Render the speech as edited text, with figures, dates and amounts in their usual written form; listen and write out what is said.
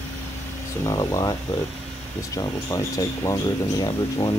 So not a lot, but this job will probably take longer than the average one.